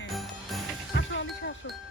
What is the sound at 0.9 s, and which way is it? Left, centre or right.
Music, left.